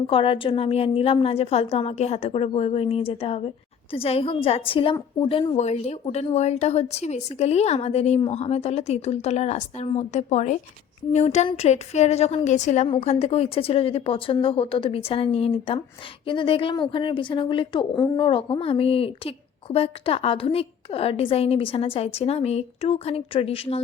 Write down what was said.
করার জন্য আমি আর নিলাম না যে ফালতু আমাকে হাতে করে বয়ে বয়ে নিয়ে যেতে হবে। তো যাই হোক, যাচ্ছিলাম উডেন ওয়ার্ল্ডে। উডেন ওয়ার্ল্ডটা হচ্ছে বেসিক্যালি আমাদের এই মহামেতলা তেঁতুলতলা রাস্তার মধ্যে পড়ে। নিউটন ট্রেড ফেয়ারে যখন গেছিলাম ওখান থেকেও ইচ্ছা ছিল যদি পছন্দ হতো তো বিছানা নিয়ে নিতাম, কিন্তু দেখলাম ওখানের বিছানাগুলো একটু অন্য রকম। আমি ঠিক খুব একটা আধুনিক ডিজাইনে বিছানা চাইছি না, আমি একটুখানি ট্রেডিশনাল।